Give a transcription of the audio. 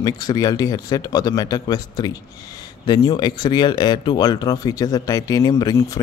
Mixed reality headset or the Meta Quest 3. The new Xreal Air 2 Ultra features a titanium ring frame.